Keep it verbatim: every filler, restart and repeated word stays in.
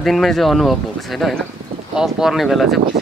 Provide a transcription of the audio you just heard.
दिनमै चाहिँ अनुभव भएको छैन होइन, अब पर्ने बेला चाहिँ।